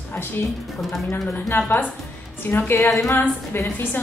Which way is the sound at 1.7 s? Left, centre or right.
Left.